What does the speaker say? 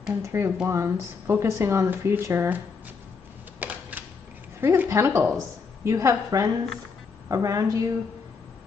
And Three of Wands, focusing on the future. Three of Pentacles. You have friends around you.